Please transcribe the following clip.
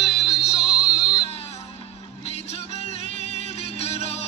It's all around. Need to believe you could.